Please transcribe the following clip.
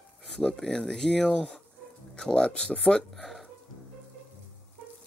Flip in the heel, collapse the foot.